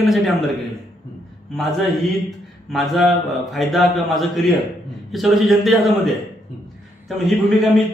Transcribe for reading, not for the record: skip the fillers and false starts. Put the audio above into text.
करण्यासाठी आमदार केलेलं आहे. माझं हित, माझा फायदा किंवा माझं करिअर हे सर्वस्वी जनतेच्या हातामध्ये आहे. त्यामुळे ही भूमिका मी.